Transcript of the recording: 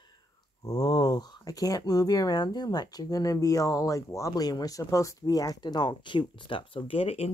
Oh, I can't move you around too much. You're going to be all like wobbly, and we're supposed to be acting all cute and stuff. So get it in.